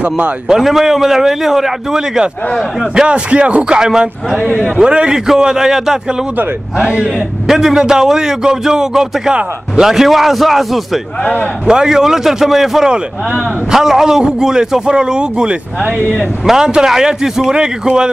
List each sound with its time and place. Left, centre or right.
0.6 s a man's voice: centre
6.8 s a man's voice: right
7.4 s a man's voice: centre
11.6 s a man's voice: centre
12.9 s a man's voice: centre